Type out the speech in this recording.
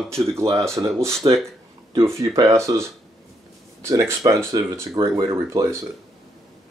To the glass and it will stick. Do a few passes. It's inexpensive. It's a great way to replace it.